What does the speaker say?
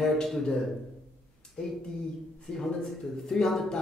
To the 80, 300, to 300,000.